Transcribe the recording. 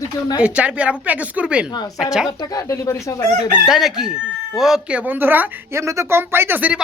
কেউ নাই। এই চার পেয়ার আপনি প্যাকেজ করবেন? হ্যাঁ, 4000 টাকা ডেলিভারি চার্জ আমি দিয়ে দেব। তাই নাকি? ওকে বন্ধুরা, এমনি তো কম পাইতেছে।